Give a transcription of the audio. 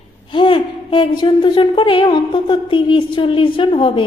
হ্যাঁ, একজন দুজন করে অন্তত 30-40 জন হবে।